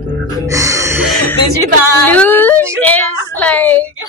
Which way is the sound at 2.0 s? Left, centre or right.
Centre.